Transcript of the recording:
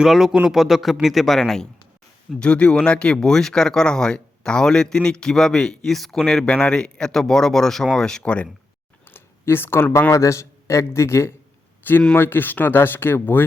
জোরালো কোনো পদক্ষেপ নিতে পারে নাই। যদি ওনাকে বহিষ্কার করা হয়, তাহলে তিনি কিভাবে ইসকনের ব্যানারে এত বড় বড় সমাবেশ করেন? ইসকন বাংলাদেশ একদিকে চিন্ময় কৃষ্ণ দাসকে।